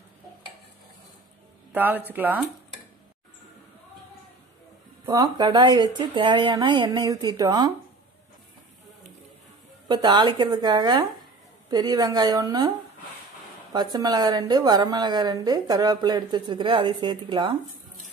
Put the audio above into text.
தாளிச்சுக்கலாம். இப்போ கடாய் வச்சு தேவையான எண்ணெய் ஊற்றிட்டோம். இப்போ தாளிக்கிறதுக்காக பெரிய வெங்காயம் 1, பச்சை மிளகாய் 2, வரமிளகாய் 2, கருவேப்பிலை எடுத்து வச்சுருக்கிறேன், அதை சேர்த்துக்கலாம்.